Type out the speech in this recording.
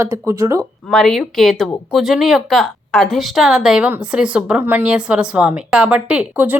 కుజుడు మరియు కేతువు. కుజుని యొక్క అధిష్టాన దైవం శ్రీ సుబ్రహ్మణ్యేశ్వర స్వామి. కాబట్టి కుజుని.